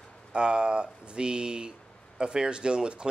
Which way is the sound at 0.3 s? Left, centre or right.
Right.